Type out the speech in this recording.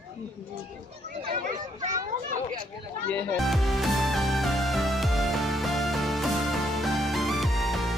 ये है।